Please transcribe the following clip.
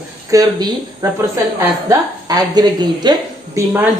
Curve D represent as the aggregate demand.